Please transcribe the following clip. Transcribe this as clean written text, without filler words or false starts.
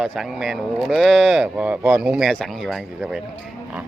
สังแม่หนูเด้อ พ่อหนูแม่สัง สิว่าจั่งซี้ซะไปเนาะ